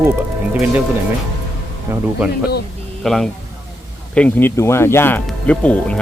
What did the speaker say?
ปอะเห็นจะเป็นเรื่องตัวไหนไหม เราดูก่อน กำลัง เพ่งพินิจดูว่าย่าหรือปู่นะฮะ